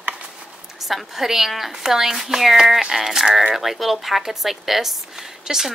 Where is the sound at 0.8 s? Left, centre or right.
Centre.